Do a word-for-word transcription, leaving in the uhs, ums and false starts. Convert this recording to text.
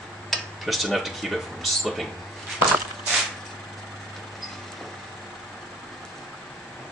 Just enough to keep it from slipping.